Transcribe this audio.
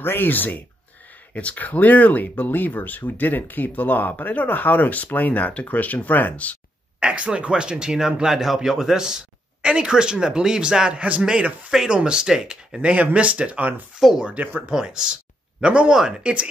Crazy. It's clearly believers who didn't keep the law, but I don't know how to explain that to Christian friends. Excellent question, Tina. I'm glad to help you out with this. Any Christian that believes that has made a fatal mistake, and they have missed it on four different points. Number one, it's